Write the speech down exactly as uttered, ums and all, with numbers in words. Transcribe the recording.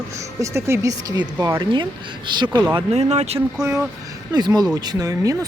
Ось такий бісквіт Барні з шоколадною начинкою, ну і з молочною, мінус.